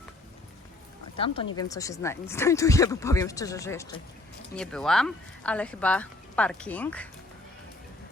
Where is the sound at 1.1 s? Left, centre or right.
Centre.